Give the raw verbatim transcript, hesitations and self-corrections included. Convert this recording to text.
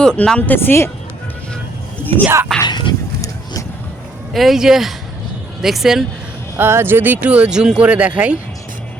নামতেছি। ইয়া! এই যে দেখছেন, যদি একটু জুম করে দেখাই।